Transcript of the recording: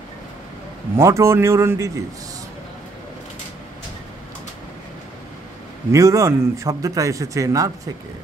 Motor neuron disease. Neuron শব্দটা এসেছে nerve থেকে।